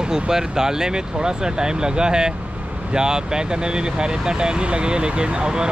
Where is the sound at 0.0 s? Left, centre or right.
Centre.